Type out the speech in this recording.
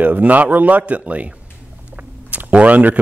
Not reluctantly or under